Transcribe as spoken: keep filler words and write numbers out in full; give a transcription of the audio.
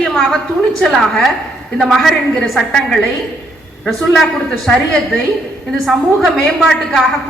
தைரியமாக, துணிச்சலாக இந்த மகர் என்கிற சட்டங்களை, ரசூல்லா கொடுத்த ஷரியத்தை இந்த சமூக மேம்பாட்டுக்காக.